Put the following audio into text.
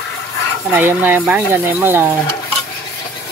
Cái này hôm nay em bán cho anh em là.